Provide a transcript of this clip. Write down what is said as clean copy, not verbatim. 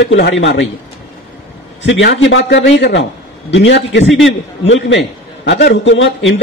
कुल्हाड़ी मार रही है। सिर्फ यहां की बात नहीं कर रहा हूं, दुनिया के किसी भी मुल्क में अगर हुकूमत।